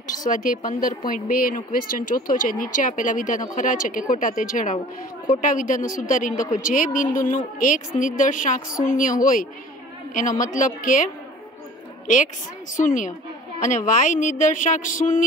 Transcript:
સ્વાધ્યાય 15.2 એનો ક્વેશ્ચન ચોથો છે. નીચે આપેલા વિધાનો ખરા છે કે ખોટા તે જણાવો. ખોટા વિધાનો સુધારીને લખો. જે બિંદુનું એક્સ નિર્દેશાંક શૂન્ય હોય, એનો મતલબ કે એક્સ શૂન્ય અને વાય નિર્દેશાંક શૂન્ય.